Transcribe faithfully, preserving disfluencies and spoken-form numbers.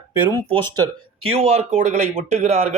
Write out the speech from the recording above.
பெரும் போஸ்டர், கியூ.ஆர். கோடுகளை ஒட்டுகிறார்கள்.